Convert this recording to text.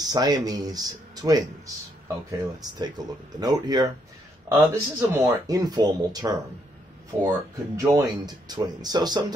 Siamese twins. Okay, let's take a look at the note here. This is a more informal term for conjoined twins. So sometimes